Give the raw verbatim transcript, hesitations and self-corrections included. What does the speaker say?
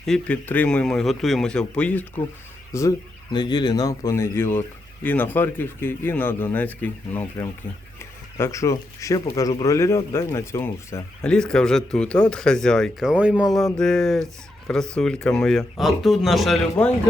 І підтримуємо, і готуємося в поїздку з неділі на понеділок. І на Харківський, і на Донецький напрямки. Так що ще покажу бройлерят, да й на цьому все. Аліска вже тут, от хазяйка, ой, молодець, красулька моя. А тут наша Любанька.